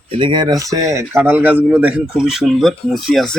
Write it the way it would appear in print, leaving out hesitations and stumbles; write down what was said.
এদিকে হচ্ছে কাঁঠাল গাছগুলো দেখেন খুবই সুন্দর মুচি আছে।